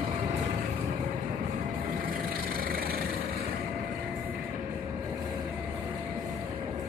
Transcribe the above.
(no speech)